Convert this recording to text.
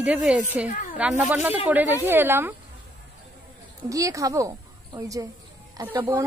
খিদে পেয়েছে, রান্না বান্না তো করে রেখে এলাম, গিয়ে খাবো। ওই যে একটা বোন।